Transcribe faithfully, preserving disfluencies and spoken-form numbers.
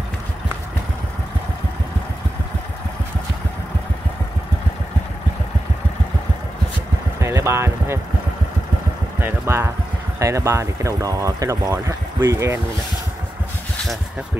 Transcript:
Hai lẻ ba nè ha, hai lẻ ba, hai lẻ ba thì cái đầu đò, cái đầu bò hát vê en nè, à, hát vê.